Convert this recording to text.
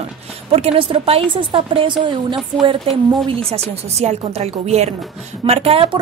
Porque nuestro país está preso de una fuerte movilización social contra el gobierno, marcada por